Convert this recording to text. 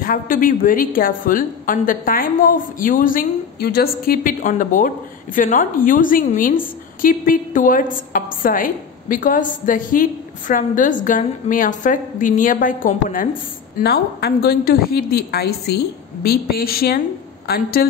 Have to be very careful on the time of using. You just keep it on the board. If you're not using means keep it towards upside, because the heat from this gun may affect the nearby components. Now I'm going to heat the IC. Be patient until